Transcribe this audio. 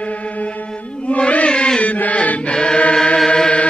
Muririmbe.